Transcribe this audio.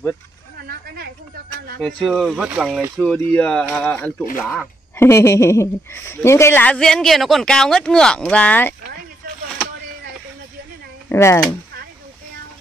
Vứt. Ngày xưa vứt bằng ngày xưa đi ăn trộm lá. Những cái lá diễn kia nó còn cao ngất ngưỡng ra ấy. Vâng.